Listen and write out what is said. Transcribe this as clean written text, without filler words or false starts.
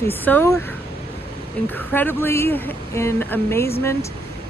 So incredibly in amazement.